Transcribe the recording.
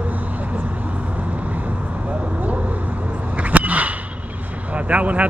That one had